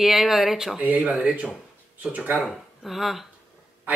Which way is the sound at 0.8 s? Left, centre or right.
Right.